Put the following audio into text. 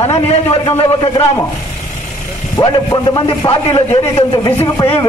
మన నియోజకవర్గంలో ఒక గ్రామం వాళ్ళు కొంతమంది పార్టీలో చేరి కొంచెం విసిగిపోయి.